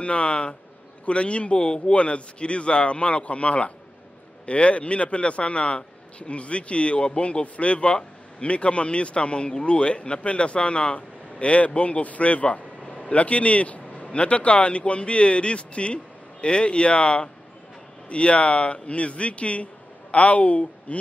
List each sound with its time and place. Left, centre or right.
0.0 s a man's voice: left